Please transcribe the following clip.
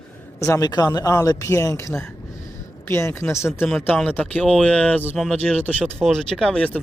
Zamykany, ale piękne. Piękne, sentymentalne takie. O Jezus, mam nadzieję, że to się otworzy. Ciekawy jestem.